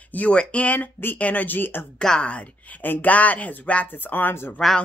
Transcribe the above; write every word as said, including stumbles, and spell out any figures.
You are in the energy of God, and God has wrapped his arms around